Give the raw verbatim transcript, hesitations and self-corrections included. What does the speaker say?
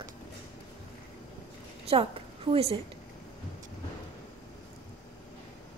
Jacques, who is it?